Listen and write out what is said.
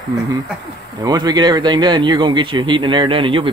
And once we get everything done, you're going to get your heating and air done, and you'll be